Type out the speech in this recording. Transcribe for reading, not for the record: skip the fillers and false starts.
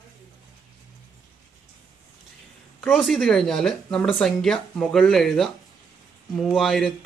Cross ചെയ്ത് കഴിഞ്ഞാൽ നമ്മുടെ സംഖ്യ മുകളിൽ എഴുതുക 3000.